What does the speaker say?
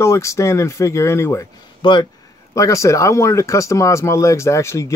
Stoic standing figure anyway. But like I said, I wanted to customize my legs to actually